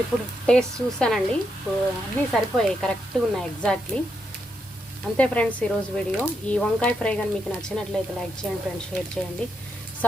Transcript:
ఇప్పుడు టేస్ట్ చూసానండి, అన్నీ సరిపోయాయి, కరెక్ట్గా ఉన్నాయి ఎగ్జాక్ట్లీ. అంతే ఫ్రెండ్స్ ఈరోజు వీడియో. ఈ వంకాయ ఫ్రై కానీ మీకు నచ్చినట్లయితే లైక్ చేయండి ఫ్రెండ్స్, షేర్ చేయండి.